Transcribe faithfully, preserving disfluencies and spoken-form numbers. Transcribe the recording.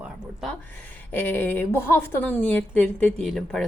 Var burada. E, bu haftanın niyetleri de diyelim para.